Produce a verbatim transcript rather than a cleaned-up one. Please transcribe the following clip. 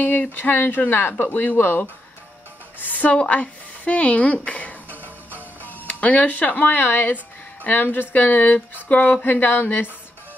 A challenge on that, but we will. So I think I'm gonna shut my eyes and I'm just gonna scroll up and down this.